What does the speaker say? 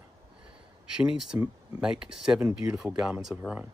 She needs to make 7 beautiful garments of her own.